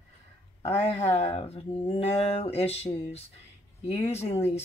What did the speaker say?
I have no issues using these.